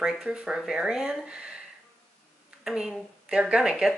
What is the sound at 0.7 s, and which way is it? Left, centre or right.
Speech, centre.